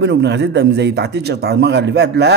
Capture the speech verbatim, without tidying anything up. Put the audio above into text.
بينه وبين غسيل الدم زي بتاع التيتشر بتاع المرة اللي فاتت، لا.